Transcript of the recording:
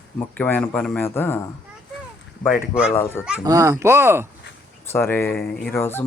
ముఖ్యమైన పని మీద బయటకు వెళ్ళాల్సి వచ్చింది. పో. సరే, ఈరోజు.